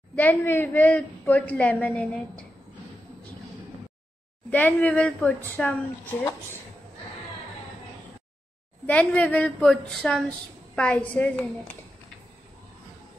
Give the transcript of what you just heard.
Then we will put lemon in it. Then we will put some chips. Then we will put some spices in it.